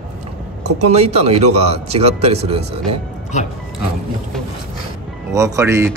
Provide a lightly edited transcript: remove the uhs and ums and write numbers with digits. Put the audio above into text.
ここの板の色が違ったりするんですよね。はい。お分かりい。